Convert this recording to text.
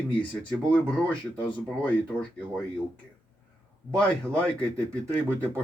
Місяці були б гроші та зброї, трошки горілки. Бай, лайкайте, підтримуйте.